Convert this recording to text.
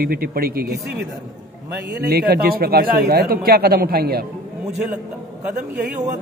भी टिप्पणी की गई किसी भी धर्म को मैं ये नहीं लेकर जिस प्रकार से हो रहा है, तो क्या कदम उठाएंगे आप? मुझे लगता कदम यही होगा।